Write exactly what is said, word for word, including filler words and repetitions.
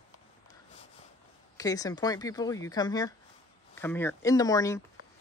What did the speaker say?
Case in point, people, you come here, come here in the morning.